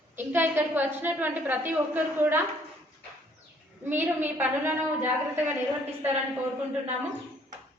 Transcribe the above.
ఇంకా ఇక్కడికి వచ్చినటువంటి ప్రతి ఒక్కరు కూడా మీరు మీ పనులను జాగ్రత్తగా నిర్వర్తిస్తారని కోరుకుంటున్నాము.